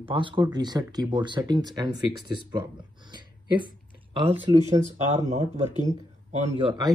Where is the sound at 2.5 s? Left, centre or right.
Centre.